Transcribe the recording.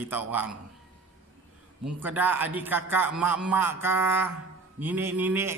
Kita orang. Mun kedak adik kakak, mak-mak kah, ninek-ninek.